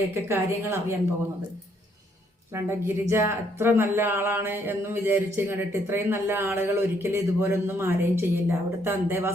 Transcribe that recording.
ഒക്കെ കാര്യങ്ങൾ അറിയാൻ പോകുന്നത്. അല്ലാണ്ട് ഗിരിജ എത്ര നല്ല ആളാണ് എന്നും വിചാരിച്ച് കണ്ടിട്ട് ഇത്രയും നല്ല ആളുകൾ ഒരിക്കലും ഇതുപോലൊന്നും ആരെയും ചെയ്യില്ല. അവിടുത്തെ.